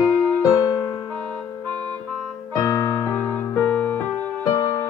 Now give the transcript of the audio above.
(no speech)